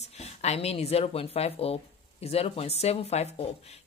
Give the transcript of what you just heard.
I mean 0.5 up, 0.75 up.